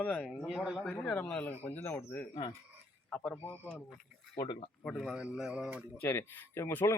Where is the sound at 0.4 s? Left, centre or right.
Right.